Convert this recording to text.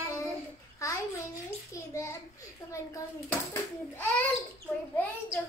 And hi, my name is Kaden. You can call me Chocolate and my baby.